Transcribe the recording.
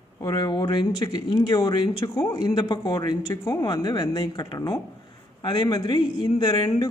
ஒரு இன்ச்சுக்கு இங்கே ஒரு இன்ச்சுக்கும் இந்த பக்கம் ஒரு இன்ச்சுக்கும் வந்து வெந்தயம் கட்டணும். அதே மாதிரி இந்த ரெண்டு